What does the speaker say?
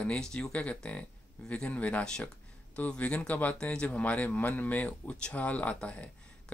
गणेश जी को क्या कहते हैं? विघ्न विनाशक। तो विघ्न कब आते हैं? जब हमारे मन में उछाल आता है।